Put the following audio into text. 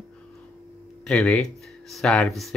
Evet, servise.